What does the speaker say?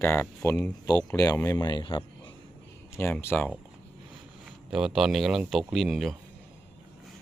กาศฝนตกแล้วใหม่ๆครับ ยามเช้า แต่ว่าตอนนี้กำลังตกลิ้นอยู่